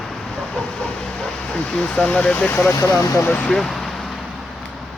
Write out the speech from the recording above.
Çünkü insanlar evde kala kala hantallaşıyor.